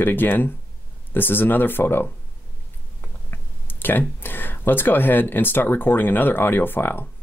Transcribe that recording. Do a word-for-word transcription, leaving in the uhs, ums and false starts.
It again. This is another photo. Okay, let's go ahead and start recording another audio file.